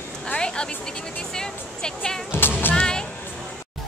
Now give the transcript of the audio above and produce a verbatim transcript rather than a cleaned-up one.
All right, I'll be speaking with you soon. Take care. Bye.